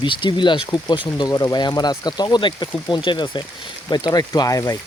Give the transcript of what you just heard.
বৃষ্টি বিলাস খুব পছন্দ করো ভাই। আমার আজকে তখন দেখতে খুব মন চাইতেছে ভাই, তোরা একটু আয় ভাই।